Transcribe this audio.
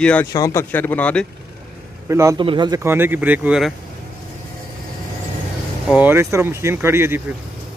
ये आज शाम तक शायद बना दे। फिलहाल तो मेरे ख्याल से खाने की ब्रेक वगैरह। और इस तरह मशीन खड़ी है जी फिर।